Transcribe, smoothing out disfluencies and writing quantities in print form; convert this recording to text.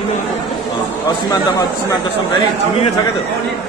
अब सीमान्तसम्म चाहिँ नि छिमिने छ क्या त।